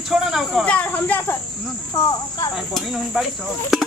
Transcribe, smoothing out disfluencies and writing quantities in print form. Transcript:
छोड़ा ना ओकर। जा, हम जा सर। सुनो ना। हां। बहिन होन बाड़ी सब।